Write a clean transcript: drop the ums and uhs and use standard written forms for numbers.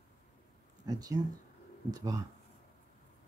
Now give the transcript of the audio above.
1, 2.